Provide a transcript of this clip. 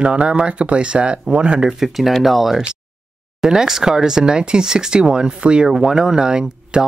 On our marketplace at $159. The next card is a 1961 Fleer 109 Don.